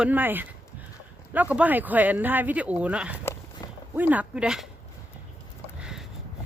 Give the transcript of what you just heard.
นใหม่ เราก็บ่ให้ข่อยอันถ่ายวิดีโอเนาะ อุ้ยหนักอยู่เด้